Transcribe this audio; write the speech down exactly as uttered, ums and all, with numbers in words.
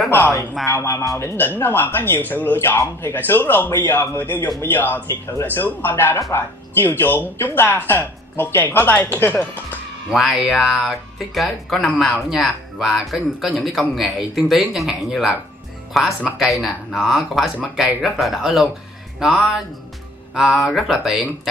Đúng rồi, màu mà màu đỉnh đỉnh đó mà có nhiều sự lựa chọn thì là sướng luôn. Bây giờ người tiêu dùng bây giờ thiệt sự là sướng, Honda rất là chiều chuộng chúng ta. Một tràng pháo tay. Ngoài à, thiết kế có năm màu nữa nha, và có có những cái công nghệ tiên tiến chẳng hạn như là khóa Smart Key nè, nó có khóa Smart Key rất là đỡ luôn, nó à, rất là tiện.